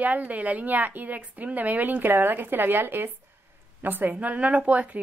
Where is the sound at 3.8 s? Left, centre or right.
Right.